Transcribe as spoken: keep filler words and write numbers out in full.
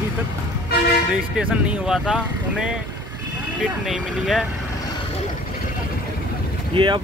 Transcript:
अभी तक रजिस्ट्रेशन नहीं हुआ था, उन्हें किट नहीं मिली है। ये अब।